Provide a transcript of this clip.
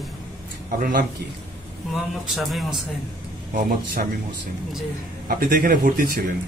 আপনার নাম কি? মোহাম্মদ শামীম হোসেন। মোহাম্মদ শামীম হোসেন। জি। আপনি তো এখানে ভর্তি ছিলেন।